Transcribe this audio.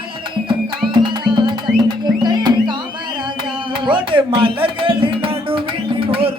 வேண்டும் காமராஜா, எங்கள் காமராஜா. போட்டு மலர்களின் நடுவினில் ஒரு.